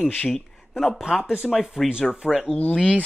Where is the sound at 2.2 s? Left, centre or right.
Centre.